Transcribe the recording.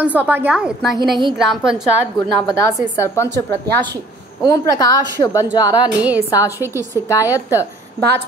सौंपा गया। इतना ही नहीं, ग्राम पंचायत गुरनावदा से सरपंच प्रत्याशी ओम प्रकाश बंजारा ने इस आशय की शिकायत भाजपा।